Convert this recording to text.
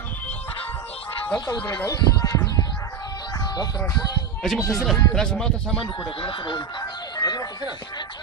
دلته ودرېږه. دلته راشه. اجي مختصره راشه، ما ته سامان وکړه، کومه څه وایي. اجي مختصره.